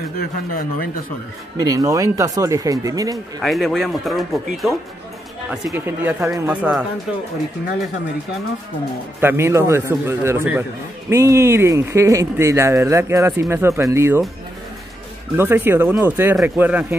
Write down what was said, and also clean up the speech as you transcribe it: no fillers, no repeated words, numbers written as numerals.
Estoy dejando a 90 soles. Miren, 90 soles, gente. Miren, ahí les voy a mostrar un poquito. Así que, gente, ya saben más a... Tanto originales americanos como también los de los super. ¿No? Miren, gente, la verdad que ahora sí me ha sorprendido. No sé si algunos de ustedes recuerdan, gente.